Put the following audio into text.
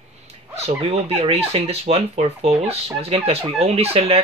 So we will be erasing this one for false. Once again, because we only select